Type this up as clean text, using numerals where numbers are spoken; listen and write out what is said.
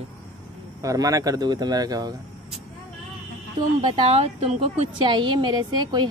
अगर मना कर दोगे तो मेरा क्या होगा? तुम बताओ, तुमको कुछ चाहिए मेरे से? कोई?